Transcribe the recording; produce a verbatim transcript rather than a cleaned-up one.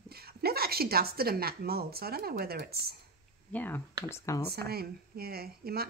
I've never actually dusted a matte mold, so I don't know whether it's Yeah, I'm just gonna look like. same. Yeah, you might.